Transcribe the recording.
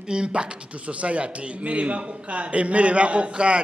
Impact to society. Emmere ebaako kaadi. Emmere ebaako.